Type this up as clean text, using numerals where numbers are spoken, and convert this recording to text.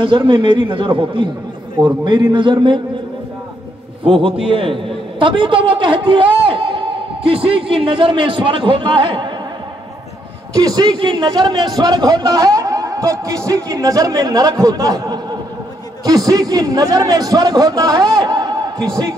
नजर में मेरी नजर होती है और मेरी नजर में वो होती है। तभी तो वो कहती है, किसी की नजर में स्वर्ग होता है, किसी की नजर में स्वर्ग होता है तो किसी की नजर में नरक होता है, किसी की नजर में स्वर्ग होता है, किसी।